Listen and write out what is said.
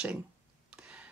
Watching.